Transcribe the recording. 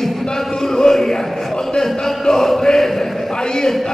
Está tu gloria. Donde están dos o tres, ahí está.